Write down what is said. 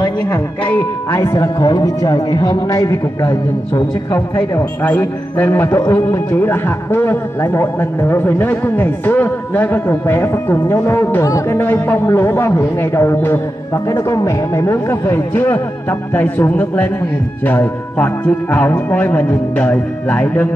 Như hàng cây, ai sẽ là khổ vì trời ngày hôm nay, vì cuộc đời nhìn xuống sẽ không thấy được đây. Nên mà tôi ước mình chỉ là hạt mưa, lại một lần nữa về nơi của ngày xưa, nơi và cùng vẽ và cùng nhau nô đùa, và cái nơi bông lúa bao hiệu ngày đầu mùa, và cái nơi có mẹ mày muốn có về chưa? Chắp tay xuống ngước lên mà nhìn trời, hoặc chiếc áo nhấp môi mà nhìn đời, lại đơn.